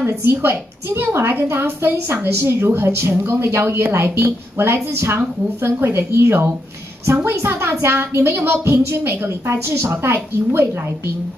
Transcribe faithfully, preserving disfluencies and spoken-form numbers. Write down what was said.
的机会。今天我来跟大家分享的是如何成功的邀约来宾。我来自长湖分会的一柔，想问一下大家，你们有没有平均每个礼拜至少带一位来宾？